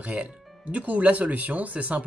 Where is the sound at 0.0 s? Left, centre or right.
Right.